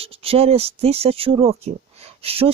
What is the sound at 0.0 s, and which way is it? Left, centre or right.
Speech, right.